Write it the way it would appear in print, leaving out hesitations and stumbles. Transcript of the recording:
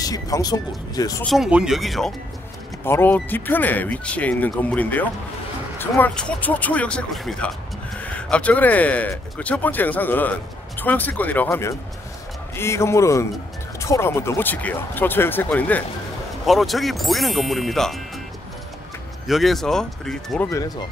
방송국 이제 수성못역이죠. 바로 뒤편에 위치해 있는 건물인데요. 정말 초초초 역세권입니다. 앞전에 그 첫 번째 영상은 초역세권이라고 하면 이 건물은 초를 한번 더 붙일게요. 초초역세권인데 바로 저기 보이는 건물입니다. 역에서 그리고 도로변에서.